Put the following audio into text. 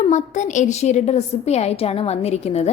മത്തൻ എരിശ്ശേരിയുടെ റെസിപ്പി ആയിട്ടാണ് വന്നിരിക്കുന്നത്.